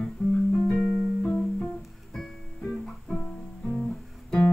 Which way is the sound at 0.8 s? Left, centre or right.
Right.